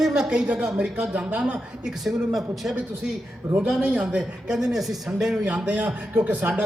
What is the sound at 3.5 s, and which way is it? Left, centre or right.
A man's voice, centre.